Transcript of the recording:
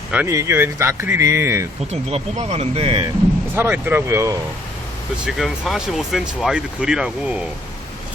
아니, 이게 왜 진짜 아크릴이 보통 누가 뽑아가는데 살아있더라고요. 그래서 지금 45cm wide 그릴하고.